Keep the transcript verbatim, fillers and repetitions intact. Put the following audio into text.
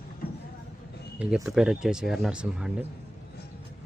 ఈ గిత్త పేరు వచ్చేసి వీర నరసింహ అండి.